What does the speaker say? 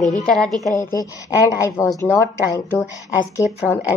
मेरी तरह दिख रहे थे। And I was not trying to escape from.